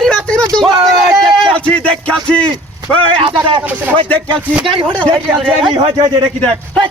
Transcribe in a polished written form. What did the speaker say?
ওই দেখাচ্ছি, দেখাচ্ছি, ওই আস্তে, ওই দেখাচ্ছি। গাড়ি হড়ে। দেখাচ্ছি আমি, হয়েছে হয়েছে, দেখি দেখ।